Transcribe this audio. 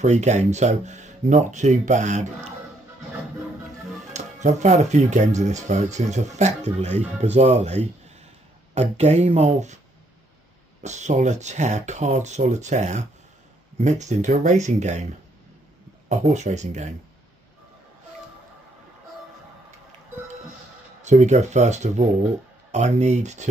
Free game, so not too bad. So I've had a few games of this, folks, and it's effectively, bizarrely, a game of solitaire, card solitaire, mixed into a racing game, a horse racing game. So we go first of all, I need